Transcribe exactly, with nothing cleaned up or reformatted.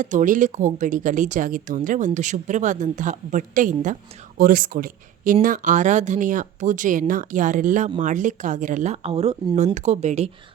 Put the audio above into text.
ತೊಳಿಲಿಕ್ಕೆ ಹೋಗಬೇಡಿ. ಗಲೀಜಾಗಿತ್ತು ಅಂದರೆ ಒಂದು ಶುಭ್ರವಾದಂತಹ ಬಟ್ಟೆಯಿಂದ ಒರೆಸ್ಕೊಳ್ಳಿ. ಇನ್ನು ಆರಾಧನೆಯ ಪೂಜೆಯನ್ನು ಯಾರೆಲ್ಲ ಮಾಡಲಿಕ್ಕಾಗಿರಲ್ಲ ಅವರು ನೊಂದ್ಕೋಬೇಡಿ.